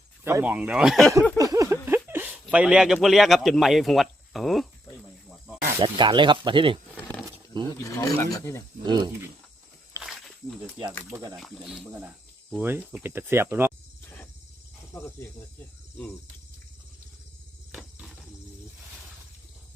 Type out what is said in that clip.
จะมองเดี๋ยว ไฟเลี้ยงกับก็เลี้ยงครับจนไหม้หวดเออ ไปใหม่หวดเนาะ จัดการเลยครับมาที่นี่ กินน้องกันมาที่นี่ นี่จะเสียบเบิ่งกันนะกินอันนี้เบิ่งกันนะ โอ้ยมันเป็นแต่เสียบแล้วเนาะ มันก็เสียงเลย อืม